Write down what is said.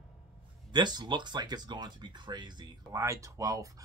This looks like it's going to be crazy. July 12th.